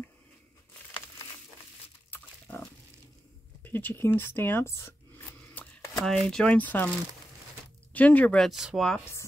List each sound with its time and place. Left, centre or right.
2.5 s pig: centre
3.6 s speech: left
5.6 s shuffling cards: left
5.9 s speech: centre; by 6.9 s left
7.9 s speech: left
8.5 s speech: centre